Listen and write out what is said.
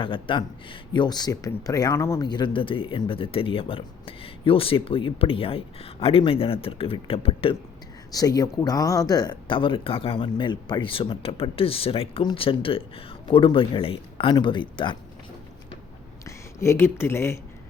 ஆகத்தான் யோசேப்பின் பிரயாணமும் இருந்தது என்பது தெரிய வரும். யோசேப்பு இப்படியாய் அடிமைத்தனத்திற்கு விற்கப்பட்டு செய்யக்கூடாத தவறுக்காக அவன் மேல் பழி சுமற்றப்பட்டு சிறைக்கும் சென்று கொடுமைகளை அனுபவித்தார். எகிப்திலே.